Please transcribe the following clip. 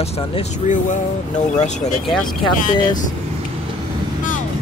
Rust on this real well. No rust where the gas cap is.